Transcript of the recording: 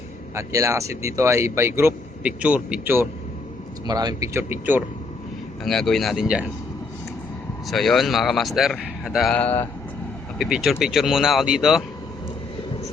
At kailangan kasi dito ay by group picture, picture. So maraming picture, picture ang gagawin natin dyan. So yon mga kamaster, at picture picture muna ako dito.